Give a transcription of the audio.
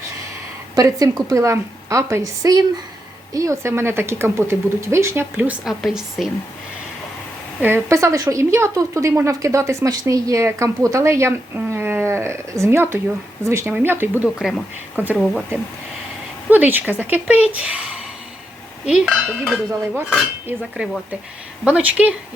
Перед цим купила апельсин. І оце в мене такі компоти будуть: вишня плюс апельсин. Писали, що і м'яту туди можна вкидати, смачний компот, але я з м'ятою, з вишнями, м'ятою буду окремо консервувати. Водичка закипить, і тоді буду заливати і закривати. Баночки.